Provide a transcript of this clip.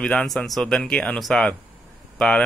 संविधान संशोधन के अनुसार।